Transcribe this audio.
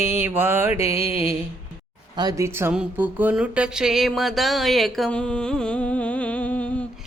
వాడే. అది చంపుకొనుట క్షేమదాయకం.